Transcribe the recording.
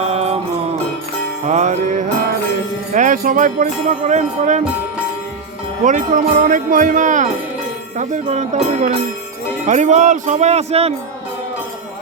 Hare Hare. হ্যাঁ, সবাই পরিক্রমা করেন করেন, পরিক্রমার অনেক মহিমা। তাদের করেন, তাদের করেন। হরি বল, সবাই আছেন।